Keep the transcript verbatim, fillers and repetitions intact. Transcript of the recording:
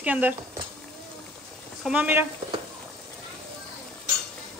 के अंदर। Come on Meera.